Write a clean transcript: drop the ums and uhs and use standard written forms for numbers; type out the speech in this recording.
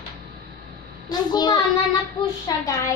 Nang gumana na po siya, guys.